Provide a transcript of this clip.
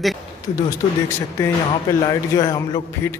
तो दोस्तों देख सकते हैं यहाँ पे लाइट जो है हम लोग फिट।